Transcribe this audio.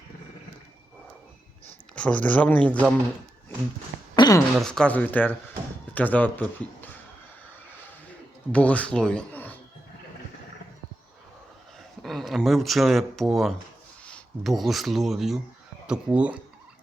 Що ж, державний екзамен, розказую тепер, як я здав по богослов'ю. Ми вчили по богослов'ю таку.